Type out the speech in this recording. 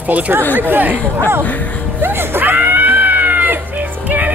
Pull the trigger. Oh. She's getting